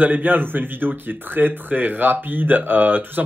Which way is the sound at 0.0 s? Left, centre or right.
Right.